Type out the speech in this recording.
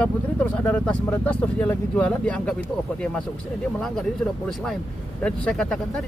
Putri terus ada retas meretas, terus dia lagi jualan, dianggap itu oh kok dia masuk ke sini, dia melanggar, ini sudah polis lain. Dan saya katakan tadi.